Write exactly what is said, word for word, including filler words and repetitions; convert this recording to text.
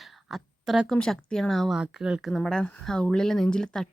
അത്രക്കും ശക്തിയാണ് ആ വാക്കുകൾക്ക്. നമ്മുടെ ഉള്ളിലെ നെഞ്ചിൽ തട്ടി.